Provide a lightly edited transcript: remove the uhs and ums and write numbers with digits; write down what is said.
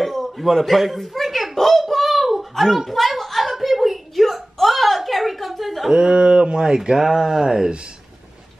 You wanna prank me? This is freaking boo-boo. I don't play with other people. You, Kerry, come to the. Oh my gosh.